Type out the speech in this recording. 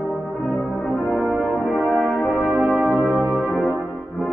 (no speech)